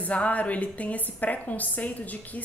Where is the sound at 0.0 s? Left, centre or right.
Left.